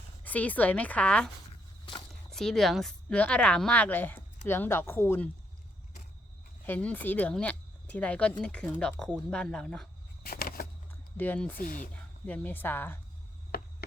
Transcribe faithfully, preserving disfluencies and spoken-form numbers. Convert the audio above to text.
สีสวยไหมคะ สีเหลืองเหลืองอร่ามมากเลย เหลืองดอกคูณ เห็นสีเหลืองเนี่ย ทีไรก็นึกถึงดอกคูณบ้านเราเนาะ เดือนสี่เดือนเมษา